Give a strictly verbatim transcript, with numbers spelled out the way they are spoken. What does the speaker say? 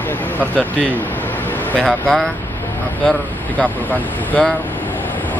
Terjadi P H K agar dikabulkan juga.